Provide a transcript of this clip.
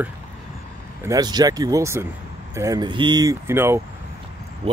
And that's Jackie Wilson. And he, you know,